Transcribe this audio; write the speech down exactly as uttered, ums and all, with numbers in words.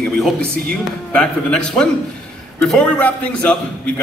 And we hope to see you back for the next one. Before we wrap things up, we've got